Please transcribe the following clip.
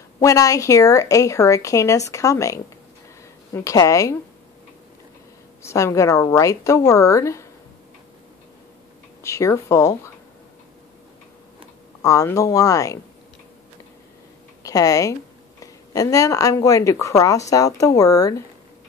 When I hear a hurricane is coming. Okay, so I'm going to write the word cheerful on the line. Okay, and then I'm going to cross out the word.